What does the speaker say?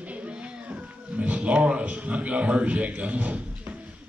Miss Laura's not got hers yet, guys.